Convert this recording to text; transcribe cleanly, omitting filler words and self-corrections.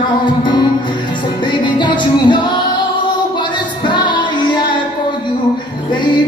So baby, don't you know what is right for you, baby?